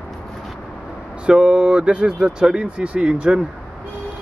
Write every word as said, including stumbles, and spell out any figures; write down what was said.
So this is the thirteen C C engine.